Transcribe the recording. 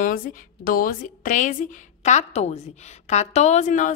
11, 12, 13, 14. 14 nós.